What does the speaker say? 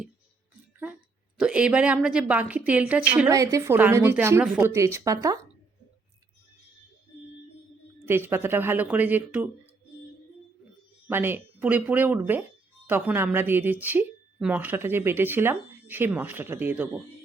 হ্যাঁ, তো এইবারে আমরা যে বাকি তেলটা ছিল এতে ফোড়নে দিচ্ছি আমরা দুটো তেজপাতা। তেজপাতাটা ভালো করে যে একটু মানে পুড়ে পুড়ে উঠবে, তখন আমরা দিয়ে দিচ্ছি মশলাটা যে বেটেছিলাম সেই মশলাটা দিয়ে দেবো।